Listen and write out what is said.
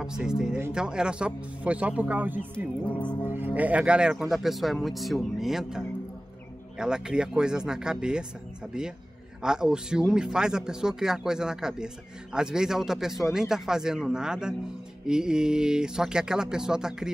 Pra vocês terem ideia. Então foi só por causa de ciúmes. Galera, quando a pessoa é muito ciumenta, ela cria coisas na cabeça, sabia? O ciúme faz a pessoa criar coisa na cabeça. Às vezes a outra pessoa nem tá fazendo nada, e só que aquela pessoa tá criando.